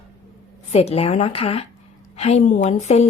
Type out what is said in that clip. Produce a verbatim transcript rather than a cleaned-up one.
เสร็จแล้วนะคะ ให้ม้วนเส้น